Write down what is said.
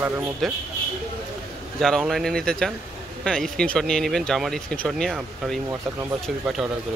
কালারের মধ্যে। যারা অনলাইনে নিতে চান, হ্যাঁ, স্ক্রিনশট নিয়ে নেবেন, জামার স্ক্রিনশট নিয়ে আপনার এই হোয়াটসঅ্যাপ নাম্বার ছবি পাঠিয়ে অর্ডার করে।